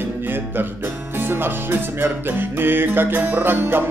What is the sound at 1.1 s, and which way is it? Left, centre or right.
Music, right.